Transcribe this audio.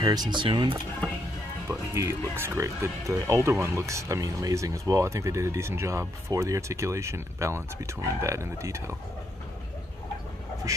Comparison soon, but he looks great. The older one looks, I mean, amazing as well. I think they did a decent job for the articulation and balance between that and the detail. For